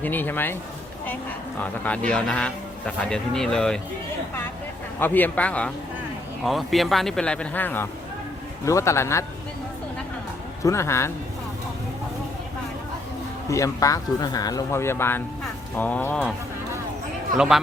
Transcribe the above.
ที่นี่ใช่ไหม ใช่ค่ะ อ๋อสาขาเดียวนะฮะ สาขาเดียวที่นี่เลย พาร์คด้วยค่ะ อ๋อ PM Park เหรอ ใช่ อ๋อ PM Park นี่เป็นอะไรเป็นห้างเหรอ หรือว่าตลาดนัด เป็นศูนย์อาหาร ศูนย์อาหาร ของโรงพยาบาลนะคะ PM Park ศูนย์อาหารโรงพยาบาล ค่ะ อ๋อ โรงพยาบาล